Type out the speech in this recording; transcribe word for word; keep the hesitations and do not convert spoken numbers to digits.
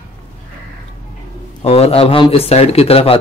और अब हम इस साइड की तरफ आते।